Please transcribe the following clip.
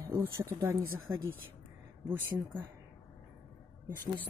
Лучше туда не заходить, бусинка. Я ж не знаю.